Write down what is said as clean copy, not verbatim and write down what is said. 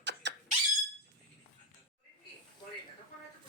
বলেন না, তখন হয়তো।